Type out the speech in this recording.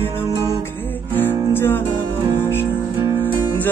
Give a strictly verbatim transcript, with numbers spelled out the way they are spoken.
মুখে জাগানো ভাষা।